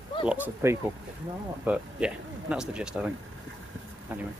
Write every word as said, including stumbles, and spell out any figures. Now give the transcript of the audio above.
Lots of people. But yeah, that's the gist, I think. Anyway.